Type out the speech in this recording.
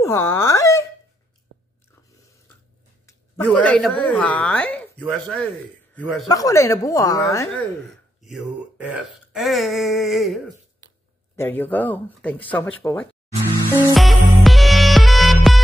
Buhay. Makulay na buhay. USA. USA. Makulay na buhay. USA. USA. There you go. Thank you so much for watching.